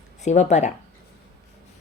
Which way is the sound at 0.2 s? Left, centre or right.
Left.